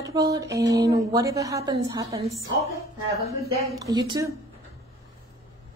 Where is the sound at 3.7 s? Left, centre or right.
Centre.